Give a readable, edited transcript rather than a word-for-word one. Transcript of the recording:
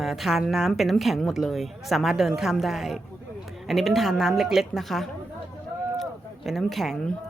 ธารน้ำเป็นน้ำแข็งหมดเลย สามารถเดินข้ามได้ อันนี้เป็นธารน้ำเล็ก ๆนะคะ เป็นน้ำแข็ง